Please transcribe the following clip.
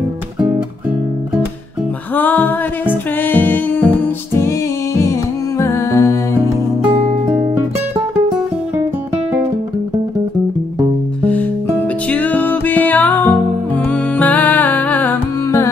My heart is drenched in wine, but you'll be on my mind.